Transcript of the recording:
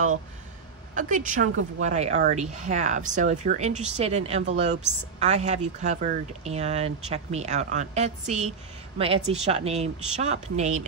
A good chunk of what I already have. So if you're interested in envelopes, I have you covered, and check me out on Etsy. My Etsy shop name